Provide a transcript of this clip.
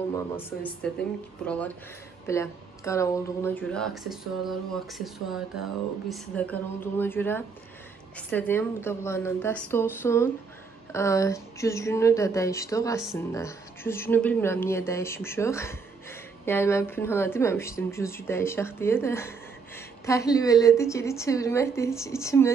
Olmamasını istədim. Buralar belə qara olduğuna görə, aksesuarlar o aksesuarda, o birisi də qara olduğuna görə istədim. Bu da bunlarla dəst olsun. Güzgünü də dəyişdik əslində. Güzgünü bilmirəm niyə dəyişmişik. Yəni mən Pünhana deməmişdim güzgü dəyişək deyə də. Təhlil elədi, geri çevirmək də heç içimdən.